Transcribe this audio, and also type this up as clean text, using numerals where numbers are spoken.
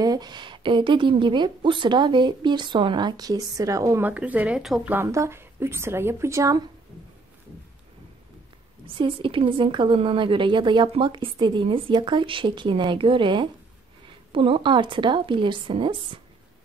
Dediğim gibi bu sıra ve bir sonraki sıra olmak üzere toplamda 3 sıra yapacağım. Siz ipinizin kalınlığına göre ya da yapmak istediğiniz yaka şekline göre bunu artırabilirsiniz.